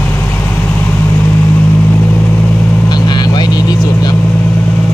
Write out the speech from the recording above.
ห่างๆไว้ดีที่สุดครับ